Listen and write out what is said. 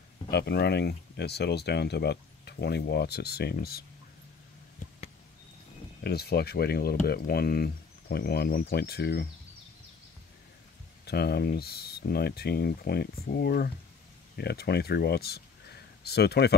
Up and running, it settles down to about 20 watts, it seems. It is fluctuating a little bit, 1.1, 1.2 times 19.4, yeah, 23 watts. So 25